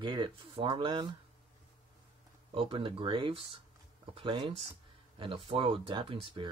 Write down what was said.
Gated Farmland, Open the Graves, a Plains, and a foil Damping Sphere.